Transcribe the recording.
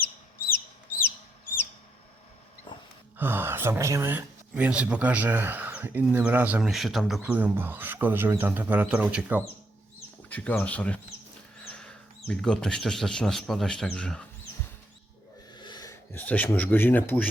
O, zamkniemy. Więcej pokażę innym razem, niech się tam doklują, bo szkoda, żeby tam temperatura uciekała. Uciekała, sorry. Wilgotność też zaczyna spadać, także jesteśmy już godzinę później.